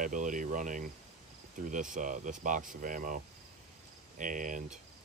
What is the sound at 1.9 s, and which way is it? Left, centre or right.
Speech, right.